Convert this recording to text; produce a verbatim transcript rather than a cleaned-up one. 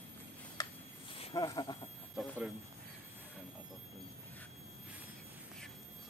Out of frame. And out of frame.